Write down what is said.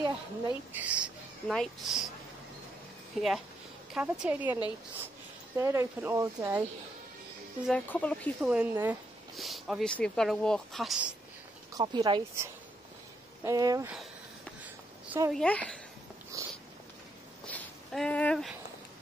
Napes, yeah, Cafeteria Napes. They're open all day. There's a couple of people in there. Obviously, I've got to walk past copyright. So yeah.